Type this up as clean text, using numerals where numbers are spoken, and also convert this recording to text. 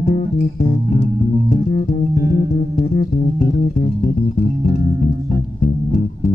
(no speech)